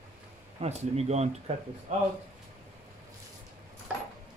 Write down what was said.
Alright, so let me go on to cut this out.